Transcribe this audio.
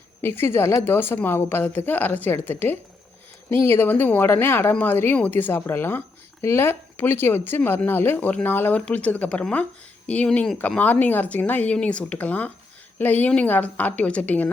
Mixie ஜாரில் தோசை மாவு பதத்துக்கு அரைச்சி எடுத்துகிட்டு நீங்கள் இதை வந்து உடனே அடை மாதிரியும் ஊற்றி சாப்பிடலாம். இல்லை புளிக்க வச்சு மறுநாள் ஒரு 4 ஹவர் புளிச்சதுக்கப்புறமா ஈவினிங் மார்னிங் அரைச்சிங்கன்னா ஈவினிங் சுட்டுக்கலாம். இல்லை ஈவினிங் ஆட்டி வச்சுட்டிங்கன்னா.